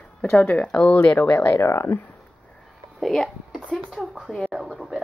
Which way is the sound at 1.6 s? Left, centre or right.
Left.